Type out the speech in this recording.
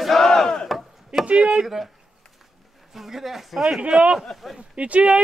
1。続けて。はい、いくよ。1。